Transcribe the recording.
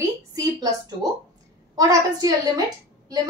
Be c plus 2. What happens to your limit? Limit.